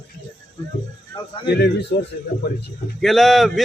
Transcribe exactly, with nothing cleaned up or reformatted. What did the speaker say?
गेल्या वीस वर्षाचा परिचय. गेल्या वीस.